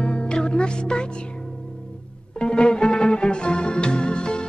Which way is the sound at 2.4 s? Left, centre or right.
Left.